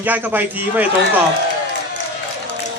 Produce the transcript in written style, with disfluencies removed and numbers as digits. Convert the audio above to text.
ย้ายเข้าไปทีไม่ตรงกรอบ